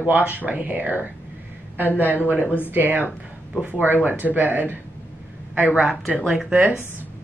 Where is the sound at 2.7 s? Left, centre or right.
Right.